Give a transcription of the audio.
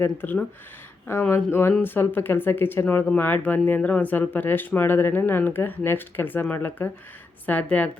ಅಂತೂ ಒಂದು ಒಂದು ಸ್ವಲ್ಪ ಕೆಲಸ ಕಿಚನ್ ಒಳಗೆ ಮಾಡಿ ಬಂದ್ನಿ ಅಂದ್ರೆ ಒಂದು ಸ್ವಲ್ಪ ರೆಸ್ಟ್ ಮಾಡಿದ್ರೇ ನನ್ಗೆ ನೆಕ್ಸ್ಟ್ ಕೆಲಸ ಮಾಡ್ಲಿಕ್ಕೆ ಸಾಧ್ಯ ಆಗ್ತದೆ.